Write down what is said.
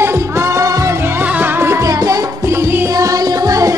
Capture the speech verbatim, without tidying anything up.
عالي عالي. وكتبت لي على الورق.